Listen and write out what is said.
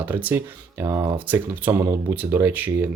Матриці. В цьому ноутбуці, до речі,